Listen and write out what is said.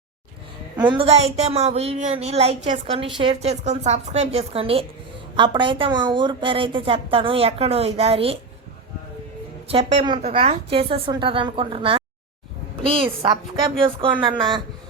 ముందుగా అయితే మా వీడియోని లైక్ చేసుకోండి, షేర్ చేసుకోండి, సబ్స్క్రైబ్ చేసుకోండి. అప్పుడైతే మా ఊరు పేరు అయితే చెప్తాను. ఎక్కడో ఈ దారి చెప్పేయమంటారా? చేసేస్తుంటారు అనుకుంటున్నా. ప్లీజ్ సబ్స్క్రైబ్ చేసుకోండి అన్న.